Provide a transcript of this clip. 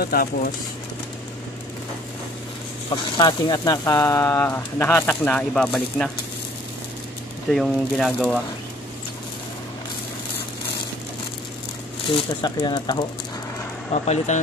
Tapos pag-cutting at nahatak na, ibabalik na. Ito yung ginagawa. Ito yung sasakyan na taho. Papalitan.